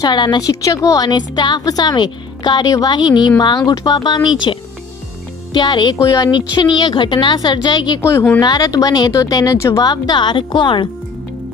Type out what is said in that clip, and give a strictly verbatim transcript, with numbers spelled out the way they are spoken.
શાળાના શિક્ષકો અને સ્ટાફ સામે કાર્યવાહીની માંગ ઉઠવા પામી છે. ત્યારે કોઈ અનિચ્છનીય ઘટના સર્જાય કે કોઈ હોનારત બને તો તેનો જવાબદાર કોણ?